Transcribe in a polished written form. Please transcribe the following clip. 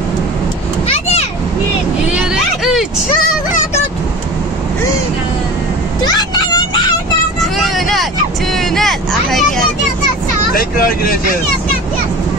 Hadi. Giriyoruz. 3. Tünel, tünel. Aha geldik. Tekrar gireceğiz.